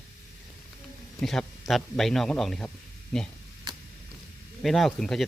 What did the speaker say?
นี่ครับ ตัดใบนอกมันออกนี่ครับ เนี่ย เวลาเอาขึ้นเขาจะ